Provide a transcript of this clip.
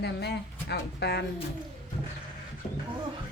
นะแม่ เอาอีปาน